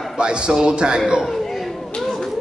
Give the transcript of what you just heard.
By Solo Tango.